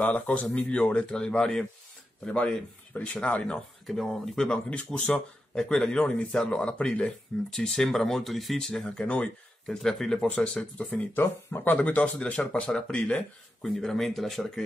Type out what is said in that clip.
La cosa migliore tra i vari scenari, no? Di cui abbiamo anche discusso, è quella di non iniziarlo ad aprile. Ci sembra molto difficile anche a noi che il 3 aprile possa essere tutto finito, ma quanto piuttosto di lasciare passare aprile, quindi veramente lasciare che